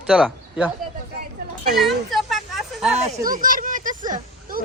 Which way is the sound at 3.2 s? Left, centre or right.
Right.